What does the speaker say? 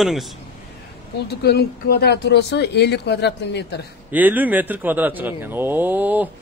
Дүкөнүңүз? Бул дүкөндүн квадратурасы 50 квадратный метр. 50 метр квадрат чыгат экен. О.